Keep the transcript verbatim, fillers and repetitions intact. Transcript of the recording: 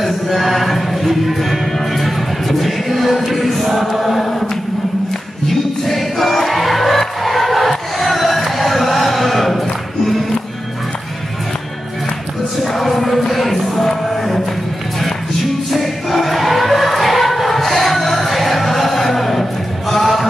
Like you, make it look beautiful. You take forever, ever, ever. Mm. But you're always waiting for it. You take forever, ever, ever, ever.